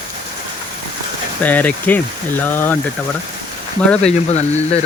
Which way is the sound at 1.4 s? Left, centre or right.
Centre.